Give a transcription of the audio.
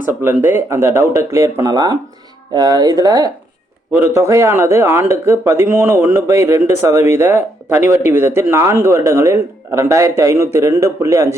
கான்செப்ட்லேருந்து அந்த டவுட்டை கிளியர் பண்ணலாம். இதில் ஒரு தொகையானது ஆண்டுக்கு 13 1/2% தனிவட்டி வீதத்தில் 4 வருடங்களில் 2502.5.